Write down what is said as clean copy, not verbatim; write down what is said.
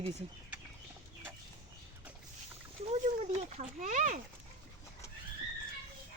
দিছি। চুমু চুমু দিয়ে খাও। হ্যাঁ।